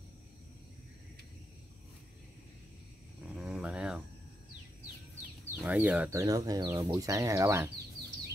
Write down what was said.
Bạn thấy không? Nãy giờ tưới nước hay buổi sáng ha các bạn.